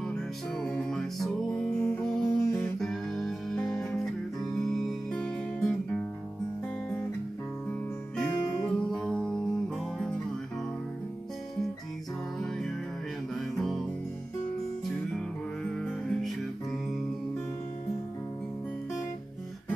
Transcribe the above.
So my soul longeth after thee. You alone are my heart's desire, and I long to worship thee.